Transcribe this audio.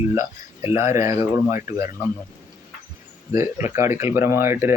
എല്ലാ രേഖകളുമായിട്ട് വരണമെന്നും ഇത് റെക്കോർഡിക്കൽ പരമായിട്ട്.